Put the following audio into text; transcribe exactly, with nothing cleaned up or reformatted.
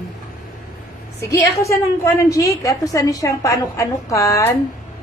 Sige, ako sa nang kuan ng jig. Ato sa ni siyang paanok-anukan.